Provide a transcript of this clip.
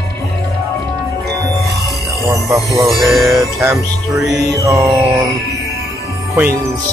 Got one buffalo head times 3 on Queen's.